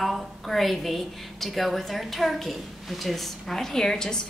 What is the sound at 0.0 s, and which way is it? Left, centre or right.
A woman's voice, centre.